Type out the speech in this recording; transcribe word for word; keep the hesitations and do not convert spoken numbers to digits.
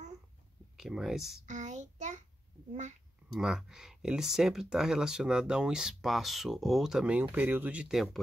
O que mais? Aida, ma. Ma. Ele sempre está relacionado a um espaço ou também um período de tempo.